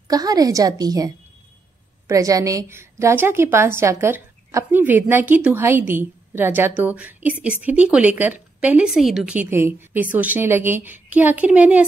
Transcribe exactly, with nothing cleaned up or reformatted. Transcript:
कहाँ रह जाती है। प्रजा ने राजा के पास जाकर अपनी वेदना की दुहाई दी। राजा तो इस स्थिति को लेकर पहले से ही दुखी थे। वे सोचने लगे कि आखिर मैंने।